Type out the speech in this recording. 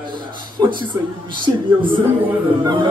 What you say? You be shitting yourself.